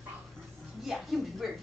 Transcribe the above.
Yeah, human, weird.